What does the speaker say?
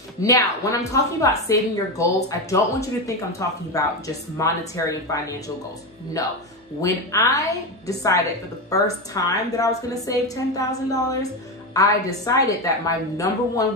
Now, when I'm talking about saving your goals, I don't want you to think I'm talking about just monetary and financial goals. No. When I decided for the first time that I was gonna save $10,000, I decided that my number one